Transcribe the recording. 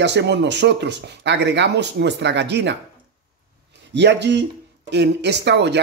Hacemos nosotros? Agregamos nuestra gallina. Y allí, en esta olla,